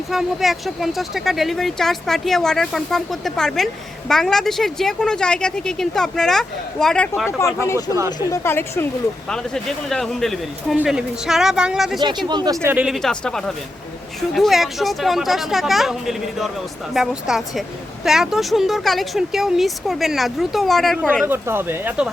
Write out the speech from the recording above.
Confirm হবে। 150 টাকা delivery charge পাঠিয়ে অর্ডার কনফার্ম করতে পারবেন। বাংলাদেশের যে কোনো জায়গা থেকে কিন্তু আপনারা অর্ডার করতে পারবেন এই সুন্দর সুন্দর কালেকশনগুলো। বাংলাদেশের যে কোনো জায়গায় home delivery. Home delivery সারা বাংলাদেশে কিন্তু। 150 টাকা ডেলিভারি চার্জটা পাঠাবেন। শুধু 150 টাকা হোম ডেলিভারি দেওয়ার ব্যবস্থা আছে। ব্যবস্থা আছে। তো এত সুন্দর কালেকশন কেউ মিস করবেন না, দ্রুত অর্ডার করেন। করতে হবে এত।